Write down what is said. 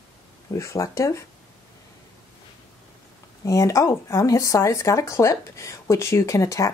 Reflective. And oh, on his side it's got a clip, which you can attach.